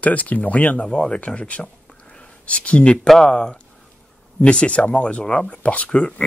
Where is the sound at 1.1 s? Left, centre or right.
Left.